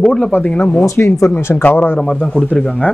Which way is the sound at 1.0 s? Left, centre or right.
Left.